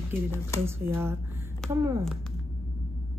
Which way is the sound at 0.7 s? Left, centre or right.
Centre.